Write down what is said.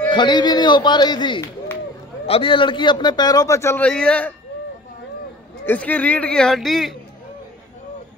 खड़ी भी नहीं हो पा रही थी। अब ये लड़की अपने पैरों पर चल रही है। इसकी रीढ़ की हड्डी।